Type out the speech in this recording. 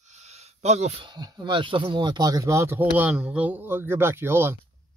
I might have stuff in one of my pockets, but I'll have to hold on. I'll get back to you. Hold on.